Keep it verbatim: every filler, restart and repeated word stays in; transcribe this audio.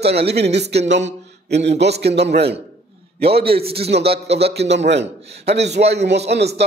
Time you are living in this kingdom, in, in God's kingdom realm. You're already a citizen of that, of that kingdom realm. That is why you must understand.